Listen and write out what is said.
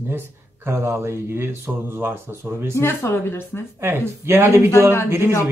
Karadağ'la ilgili sorunuz varsa sorabilirsiniz. Yine sorabilirsiniz. Evet. Biz elimizden Genelde videolar geldiğince dediğimiz gibi.